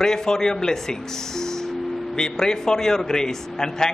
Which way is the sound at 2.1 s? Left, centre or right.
Centre.